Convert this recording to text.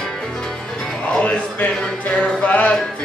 All his men were terrified.